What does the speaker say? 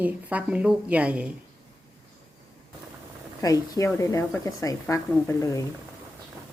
ฟักมันลูกใหญ่ ไข่เคี่ยวได้แล้วก็จะใส่ฟักลงไปเลย